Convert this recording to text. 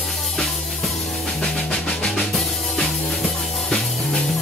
(no speech)